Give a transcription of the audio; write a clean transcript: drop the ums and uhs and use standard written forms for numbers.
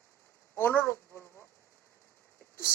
অনুরোধ বলবো, একটু।